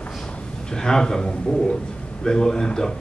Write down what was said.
To have them on board, they will end up.